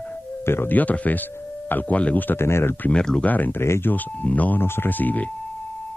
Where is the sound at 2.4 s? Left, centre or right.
Left.